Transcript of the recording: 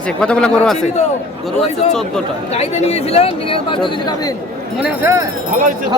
কতগুলো গরু আছে? গরু আছে 14টা। গাড়িতে নিয়েছিলেন, মনে আছে?